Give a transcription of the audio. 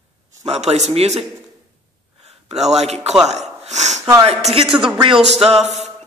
Might play some music, but I like it quiet. Alright, to get to the real stuff.